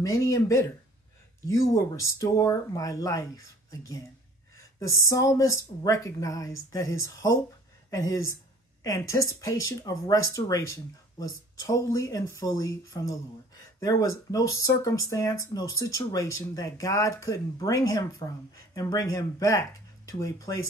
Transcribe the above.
Many and bitter, you will restore my life again. The psalmist recognized that his hope and his anticipation of restoration was totally and fully from the Lord. There was no circumstance, no situation that God couldn't bring him from and bring him back to a place.